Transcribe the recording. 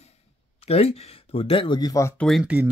Okay, so that will give us 29.